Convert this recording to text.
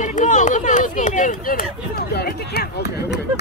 Let's go, let's go, let's go. Get it, get it. You got it. Okay, okay.